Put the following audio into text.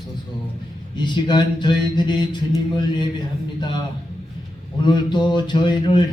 이 시간 저희들이 주님을 예배합니다. 오늘도 저희를